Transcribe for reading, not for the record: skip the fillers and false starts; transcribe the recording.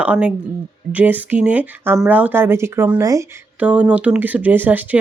অনেক ড্রেস কিনে, আমরাও তার ব্যতিক্রম নয়। তো নতুন কিছু ড্রেস আসছে।